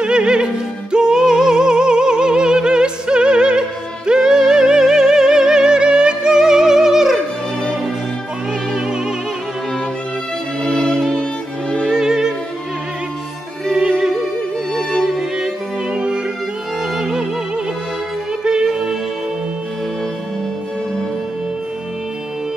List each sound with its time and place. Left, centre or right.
0.0 s music: centre
10.6 s music: centre
11.9 s music: centre
13.7 s music: centre
14.7 s music: centre
15.3 s music: centre
18.4 s music: centre